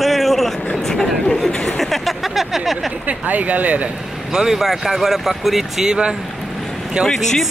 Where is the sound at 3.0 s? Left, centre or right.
Right.